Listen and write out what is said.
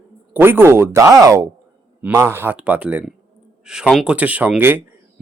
কই গো, দাও। মা হাত পাতলেন। সংকোচের সঙ্গে।